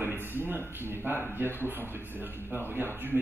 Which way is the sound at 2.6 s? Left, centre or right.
Right.